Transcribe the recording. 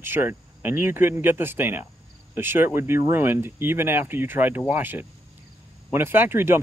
Shirt and you couldn't get the stain out. The shirt would be ruined even after you tried to wash it. When a factory dump